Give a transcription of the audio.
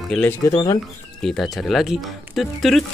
Oke, let's go teman-teman. Kita cari lagi.